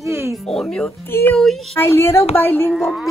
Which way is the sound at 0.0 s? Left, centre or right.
Right.